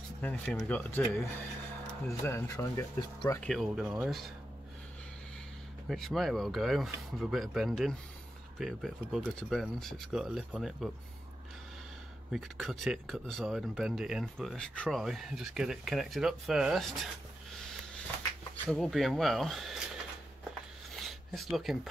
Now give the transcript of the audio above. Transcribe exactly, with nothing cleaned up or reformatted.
The only thing we've got to do is then try and get this bracket organised, which may well go with a bit of bending. Be a bit of a bugger to bend, it's got a lip on it, but we could cut it, cut the side and bend it in. But let's try and just get it connected up first. So all being well, it's looking